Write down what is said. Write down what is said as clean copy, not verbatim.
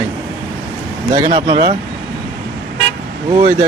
দেখেন আপনারা, ওই।